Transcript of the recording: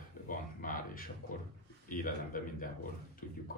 van már, és akkor élelemben mindenhol tudjuk.